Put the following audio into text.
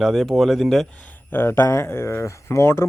അതേപോലെ ഇതിൻ്റെ മോട്ടറും.